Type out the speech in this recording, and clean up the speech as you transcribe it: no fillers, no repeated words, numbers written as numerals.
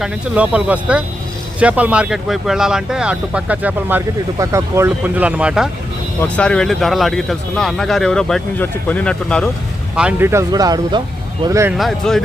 ఇక్కడ నుంచి లోపలికి వస్తే చేపల మార్కెట్ వైపు వెళ్ళాలంటే అటు పక్క చేపల మార్కెట్, ఇటు పక్క కోళ్ళు పుంజులు అనమాట. ఒకసారి వెళ్ళి ధరలు అడిగి తెలుసుకుందాం. అన్నగారు ఎవరో బయట నుంచి వచ్చి కొనినట్టున్నారు, ఆయన డీటెయిల్స్ కూడా అడుగుదాం. వదిలేయండి. సో ఇది.